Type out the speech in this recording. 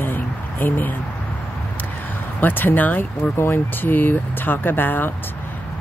Name. Amen. Well, tonight we're going to talk about